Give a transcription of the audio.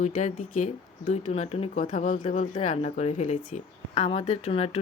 2টার দিকে দুই টুনাটুনি কথা বলতে বলতে রান্না করে ফেলেছি। আমাদের টুনাটুনি।